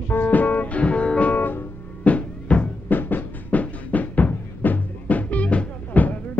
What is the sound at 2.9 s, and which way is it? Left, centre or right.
Music, left.